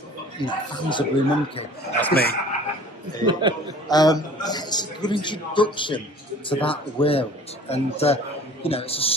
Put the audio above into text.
You know, fans of Blue Monkey. That's me. It's a good introduction to that world, and you know, it's a